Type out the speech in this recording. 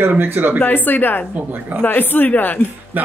Got to mix it up again. Nicely done. Oh my God. Nicely done.